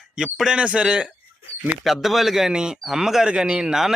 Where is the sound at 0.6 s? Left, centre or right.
Right.